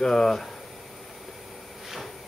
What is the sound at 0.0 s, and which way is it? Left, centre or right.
Speech, centre.